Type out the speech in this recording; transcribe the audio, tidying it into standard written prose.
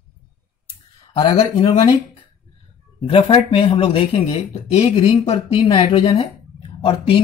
और अगर inorganic graphite में हम लोग देखेंगे तो एक रिंग पर 3 नाइट्रोजन है और 3